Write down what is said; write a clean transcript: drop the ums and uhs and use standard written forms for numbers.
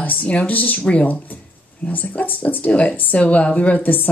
Us, you know, just real. And I was like, let's do it. So we wrote this song.